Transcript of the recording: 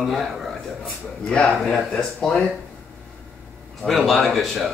Yeah, we're already off. Yeah, I mean, at this point, it's been a lot of good shows.